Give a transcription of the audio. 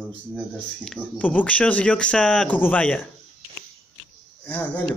Στην ενταρσία. Πουπούξος, γιόξα κουκουβάγια; Γάλιπα.